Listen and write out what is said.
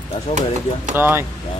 Đã số về đây chưa? Rồi.